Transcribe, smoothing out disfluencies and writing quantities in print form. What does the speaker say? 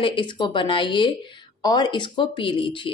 इसको बनाइए और इसको पी लीजिए।